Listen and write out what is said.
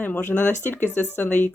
Може, не настільки це на її.